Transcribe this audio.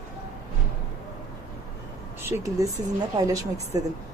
Şu şekilde sizinle paylaşmak istedim.